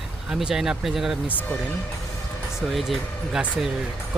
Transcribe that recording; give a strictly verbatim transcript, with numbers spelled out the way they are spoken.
আমি চাই না আপনি জায়গাটা মিস করেন। সো এই যে গাছের।